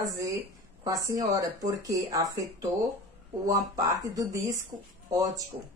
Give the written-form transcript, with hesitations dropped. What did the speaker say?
Fazer com a senhora, porque afetou uma parte do disco óptico.